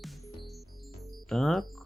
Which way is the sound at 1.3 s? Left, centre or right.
Centre.